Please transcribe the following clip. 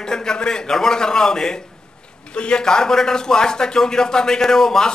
Maintain करने में गड़बड़ कर रहा उन्हें, तो ये कारपोरेटर्स को आज तक क्यों गिरफ्तार नहीं करे? वो मास्क।